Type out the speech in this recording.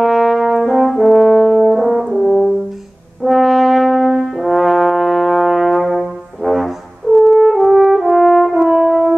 (no speech)